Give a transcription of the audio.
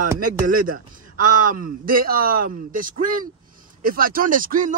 Make the leather. The screen, if I turn the screen.